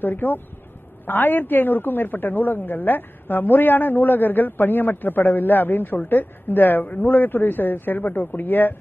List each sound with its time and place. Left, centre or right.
0.0 s speech: left